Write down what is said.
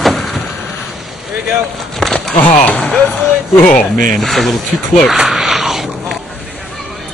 There you go. Oh man, it's a little too close.